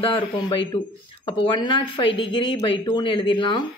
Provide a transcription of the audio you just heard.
தான் இருக்கும், பை 2. அப்போ 105 டிகிரி பை 2ன்னு எழுதிடலாம்.